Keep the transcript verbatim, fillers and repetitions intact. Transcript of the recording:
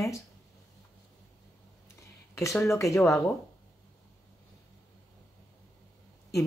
Que son lo que yo hago. Y